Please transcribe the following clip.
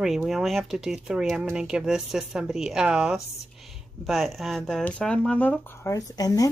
We only have to do 3. I'm going to give this to somebody else. But those are my little cards. And then